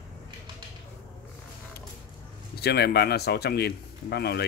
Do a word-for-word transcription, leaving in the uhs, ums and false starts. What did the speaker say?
Chiếc này em bán là sáu trăm nghìn, bác nào lấy.